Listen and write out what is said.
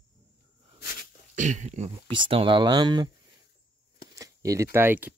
O pistão da lâmina. Ele tá equipado.